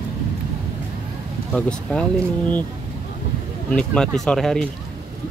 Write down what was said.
Bagus sekali nih. Menikmati sore hari.